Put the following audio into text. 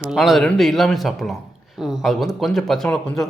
ஆனால் அது ரெண்டும் இல்லாமல் சாப்பிட்லாம். அதுக்கு வந்து கொஞ்சம் பச்சை மிளகா கொஞ்சம்.